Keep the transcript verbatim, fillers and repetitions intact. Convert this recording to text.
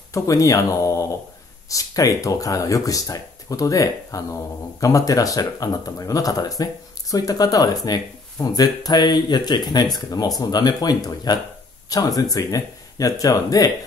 特にあの、しっかりと体を良くしたいってことで、あの、頑張ってらっしゃるあなたのような方ですね。そういった方はですね、もう絶対やっちゃいけないんですけども、そのダメポイントをやっちゃうんですね、ついね。やっちゃうんで、